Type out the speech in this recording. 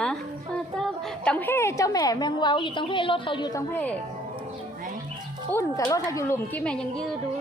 มาเต้า ตังเพ่เจ้าแม่ แมงเว้าอยู่ตังเพ่ รถเขาอยู่ตังเพ่ ไหน ปุ้นกับรถเขาอยู่หลุมกี้แม่ยังยื้อดู